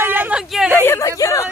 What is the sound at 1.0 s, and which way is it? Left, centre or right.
Speech, left.